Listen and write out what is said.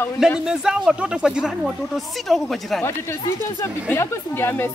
Na nimezaa watoto kwa jirani, watoto sita huko kwa jirani. Watoto sita, sasa bibi yako si ndiye.